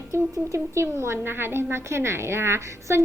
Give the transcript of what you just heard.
จิ้มจิ้มจิ้มจิ้มมนนะคะ ได้มากแค่ไหนนะคะส่วน